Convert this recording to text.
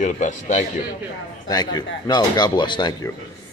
You're the best. Thank you. Thank you. No, God bless. Thank you.